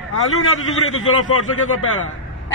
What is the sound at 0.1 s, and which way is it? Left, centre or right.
Speech, left.